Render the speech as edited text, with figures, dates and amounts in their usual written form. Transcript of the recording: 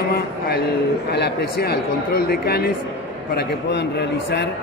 A la PCA, al control de canes, para que puedan realizar.